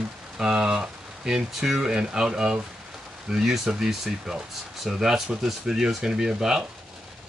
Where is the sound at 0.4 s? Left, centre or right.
Centre.